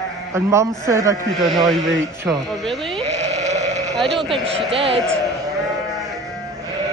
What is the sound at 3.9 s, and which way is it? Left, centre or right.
Speech, centre.